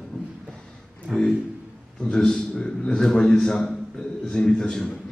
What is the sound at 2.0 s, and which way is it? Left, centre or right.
A man's voice, centre.